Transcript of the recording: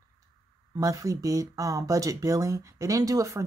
Monthly budget billing. They didn't do it for